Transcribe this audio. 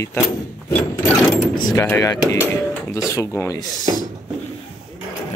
Descarregar aqui um dos fogões.